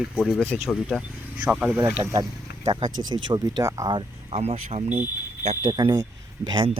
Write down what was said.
পরিবেশের ছবিটা সকালবেলা দেখাচ্ছে সেই ছবিটা। আর আমার সামনেই একটা এখানে ভ্যান।